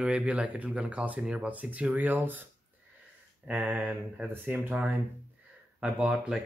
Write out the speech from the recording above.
Arabia, like it will gonna cost you near about 60 riyals. And at the same time, I bought like